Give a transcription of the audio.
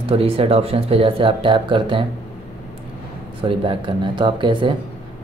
तो reset options पे जैसे आप टैप करते हैं, सॉरी बैक करना है, तो आप कैसे।